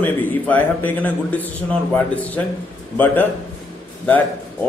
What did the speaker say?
Maybe if I have taken a good decision or bad decision, but that.